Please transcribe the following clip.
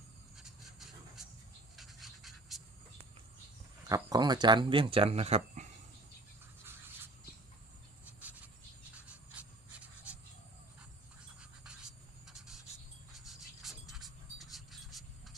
ครับของอาจารย์เวียงจันทร์นะครับ